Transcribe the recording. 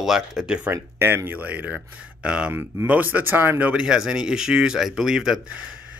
Select a different emulator. Most of the time, nobody has any issues. I believe that.